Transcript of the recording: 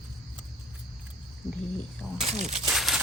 บีสองไข่